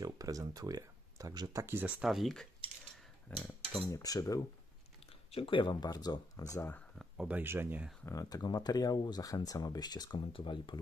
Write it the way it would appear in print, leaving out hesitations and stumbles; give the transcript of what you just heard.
Prezentuje. Także taki zestawik do mnie przybył. Dziękuję Wam bardzo za obejrzenie tego materiału. Zachęcam, abyście skomentowali, polubili.